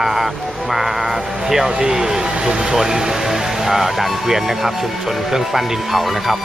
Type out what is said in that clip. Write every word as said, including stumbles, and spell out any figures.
มาเที่ยวที่ชุมชน เอ่อด่านเกวียนนะครับ ชุมชนเครื่องปั้นดินเผานะครับ